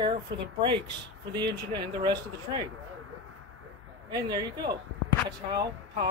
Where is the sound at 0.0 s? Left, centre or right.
Centre.